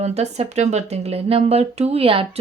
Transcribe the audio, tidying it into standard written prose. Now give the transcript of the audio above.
ಅಂತ ಸೆಪ್ಟೆಂಬರ್ ತಿಂಗಳಲ್ಲಿ. ನಂಬರ್ 2 ಯಾರು?